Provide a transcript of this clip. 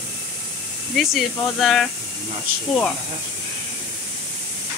This is for the pool.